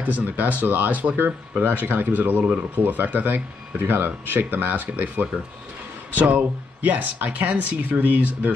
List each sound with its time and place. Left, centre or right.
0.0 s speech: right